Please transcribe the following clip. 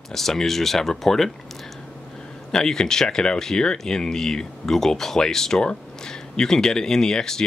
as some users have reported. Now you can check it out here in the Google Play Store. You can get it in the XDA